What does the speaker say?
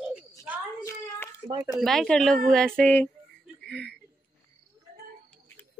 Bye कर लो बुआ से।